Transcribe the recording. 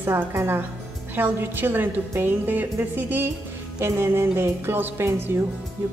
Kind of help your children to paint the CD, and then in the clothespins you